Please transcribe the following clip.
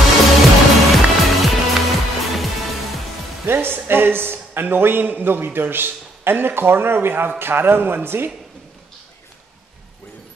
This is Annoying the Leaders. In the corner we have Cara and Lindsay.